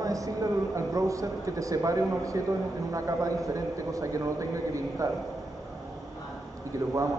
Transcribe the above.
Decirle al browser que te separe un objeto en una capa diferente, cosa que no lo tenga que pintar y que lo podamos.